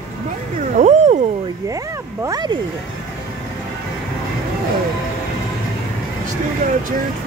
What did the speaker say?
Minor. Oh, yeah, buddy. Oh, still got a chance.